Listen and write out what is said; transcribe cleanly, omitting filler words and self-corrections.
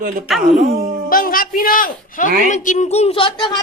ด้วยหรือเปล่าเนาะ เบิ่งครับพี่น้องเขาจะมากินกุ้งสดนะครับ